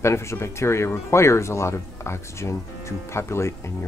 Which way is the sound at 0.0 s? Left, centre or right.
Left.